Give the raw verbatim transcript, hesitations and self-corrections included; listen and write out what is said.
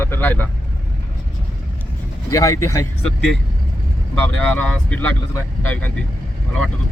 तर राहिला. जे आहे ते आहे सत्य. बाबऱ्याला स्पीड लागलंच नाही डावी खांदी. मला वाटत होतं.